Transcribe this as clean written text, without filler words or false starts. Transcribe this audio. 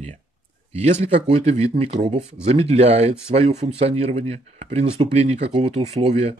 Если какой-то вид микробов замедляет свое функционирование при наступлении какого-то условия,